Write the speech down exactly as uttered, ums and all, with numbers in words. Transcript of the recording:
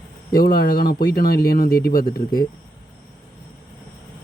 எவ்வளோ அழகாக நான் போயிட்டேனா இல்லையான்னு வந்து எட்டி பார்த்துட்ருக்கு.